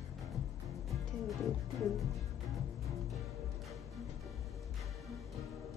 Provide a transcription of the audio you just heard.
Do, do, do.